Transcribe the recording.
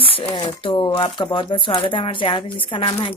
तो आपका बहुत बहुत स्वागत है हमारे चैनल पे जिसका नाम है।